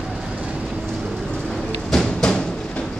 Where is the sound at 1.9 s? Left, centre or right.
Centre.